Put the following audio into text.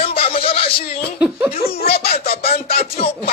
Mẹ́mbà mọ́ṣáláṣí yín, irú rọ́bàǹtàbàǹtà tí ó pa.